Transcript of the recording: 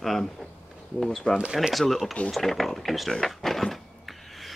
Woolworths brand, and it's a little portable barbecue stove.